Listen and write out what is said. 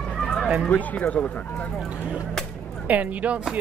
And which he does all the time. And you don't see